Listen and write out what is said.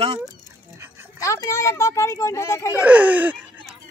अपने एक बकरी को देखैया।